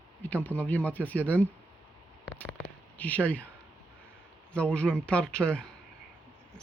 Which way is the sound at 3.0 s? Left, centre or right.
Centre.